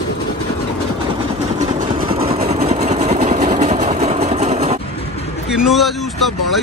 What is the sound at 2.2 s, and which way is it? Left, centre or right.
Vehicle, centre.